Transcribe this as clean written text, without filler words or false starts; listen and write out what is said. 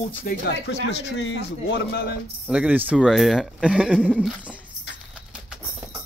They got Christmas trees, watermelon. Look at these two right here.